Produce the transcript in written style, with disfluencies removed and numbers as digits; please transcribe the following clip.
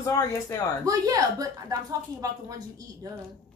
Are, yes they are. Well, yeah, but I'm talking about the ones you eat, duh.